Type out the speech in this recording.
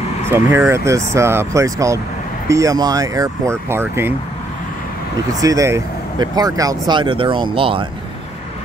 So I'm here at this place called BMI Airport Parking. You can see they park outside of their own lot.